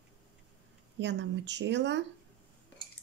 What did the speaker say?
Я намочила.